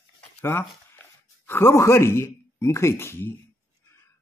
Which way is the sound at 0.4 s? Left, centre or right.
Left.